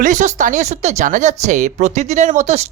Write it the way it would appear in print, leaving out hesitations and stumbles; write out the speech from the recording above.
Police ও স্থানীয় সূত্রে জানা যাচ্ছে, প্রতিদিনের মতো।